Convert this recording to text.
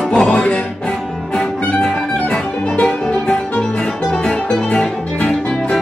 Pohodě.